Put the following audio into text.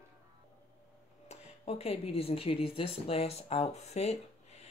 Okay, beauties and cuties, this last outfit.